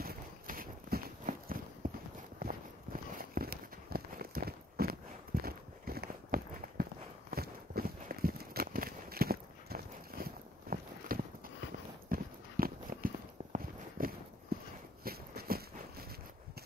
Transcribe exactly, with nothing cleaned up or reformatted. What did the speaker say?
(no speech)